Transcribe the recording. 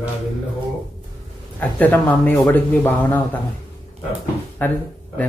වෙන්න හෝ ඇත්තටම මම මේ ඔබට කිව්වේ භාවනාව තමයි. හරිද? දැන්.